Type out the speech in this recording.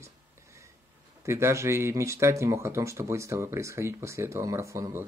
Ты даже и мечтать не мог о том, что будет с тобой происходить после этого марафона.